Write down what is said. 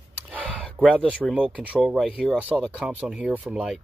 Grab this remote control right here. I saw the comps on here from like